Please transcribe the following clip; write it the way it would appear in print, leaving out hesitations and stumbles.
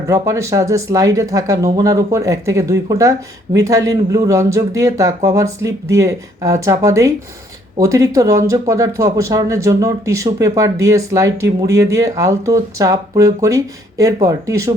ড্রপারের সাহায্যে স্লাইডে থাকা নমুনার উপর 1 থেকে 2 ফোঁটা মিথাইলিন ব্লু রঞ্জক দিয়ে তা কভার স্লিপ দিয়ে চাপা দেই। অতিরিক্ত রঞ্জক পদার্থ অপসারণের জন্য টিস্যু পেপার দিয়ে স্লাইডটি মুড়িয়ে দিয়ে আলতো চাপ প্রয়োগ করি। এরপর টিস্যু